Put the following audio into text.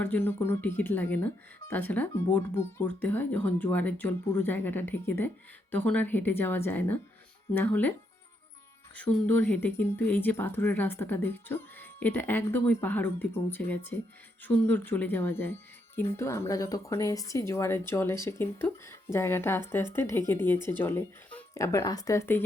জন্য কোনো টিকিট লাগে না। তাছাড়া বোট বুক করতে হয়, যখন জোয়ারের জল পুরো জায়গাটা ঢেকে দেয় তখন আর হেঁটে যাওয়া যায় না। না হলে সুন্দর হেঁটে কিন্তু এই যে পাথরের রাস্তাটা দেখছো, এটা একদম ওই পাহাড় অবধি পৌঁছে গেছে, সুন্দর চলে যাওয়া যায়। কিন্তু আমরা যতক্ষণে এসেছি জোয়ারের জল এসে কিন্তু জায়গাটা আস্তে আস্তে ঢেকে দিয়েছে জলে। আবার আস্তে আস্তে এই।